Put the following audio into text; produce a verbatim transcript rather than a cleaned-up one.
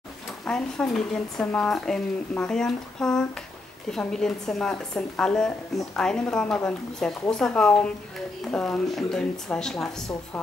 Ein Familienzimmer im Mariannpark. Die Familienzimmer sind alle mit einem Raum, aber ein sehr großer Raum, ähm, in dem zwei Schlafsofa.